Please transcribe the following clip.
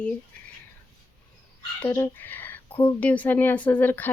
तर खूप दिवसांनी असं जर.